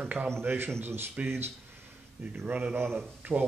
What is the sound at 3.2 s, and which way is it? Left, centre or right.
Speech, right.